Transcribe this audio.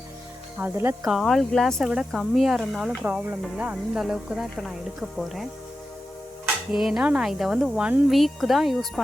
அதில் கால் கிளாஸை விட கம்மியாக இருந்தாலும் ப்ராப்ளம் இல்லை, அந்த அளவுக்கு தான் இப்போ நான் எடுக்க போகிறேன். ஏன்னா நான் இதை வந்து 1 வீக் தான் யூஸ்.